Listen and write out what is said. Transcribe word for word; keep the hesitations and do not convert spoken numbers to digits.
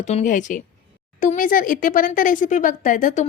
परतून घ्यायचे. तुम्ही जर इथेपर्यंत रेसिपी बघताय तर.